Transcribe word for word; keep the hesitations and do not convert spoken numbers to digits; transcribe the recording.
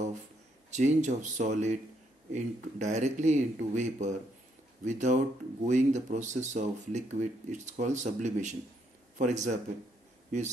Of change of solid into directly into vapor without going the process of liquid, it's called sublimation. For example, you